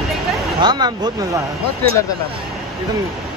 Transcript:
हाँ मैम, बहुत मजा आया। मस्त ट्रेलर था मैम। एकदम।